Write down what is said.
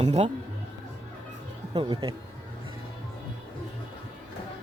안 봐? 왜?